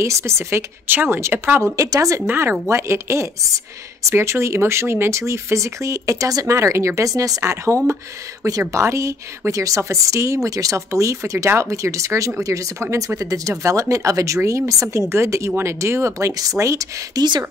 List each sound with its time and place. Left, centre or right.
0.0 s speech: right
0.8 s speech: right
1.8 s speech: right
2.2 s speech: right
2.7 s speech: right
5.2 s speech: right
17.1 s speech: right